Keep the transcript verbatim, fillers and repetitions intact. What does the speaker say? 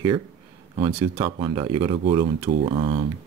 Here. And once you tap on that, you're gonna go down to um,